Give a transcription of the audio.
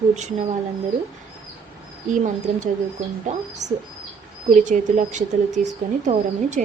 కూర్చున్న వాళ్ళందరూ ఈ మంత్రం చదువుకుంటా కుడి చేతిలో అక్షతలు తీసుకొని తోరంని.